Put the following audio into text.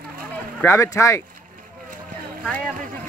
Grab it tight. High up as you